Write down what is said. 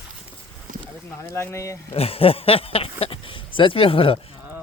अभी तो नहाने लायक नहीं है। सच में बोलो।